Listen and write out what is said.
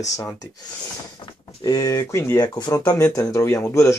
Interessanti. E quindi ecco, frontalmente ne troviamo due da